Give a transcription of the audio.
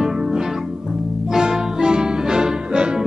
(no speech)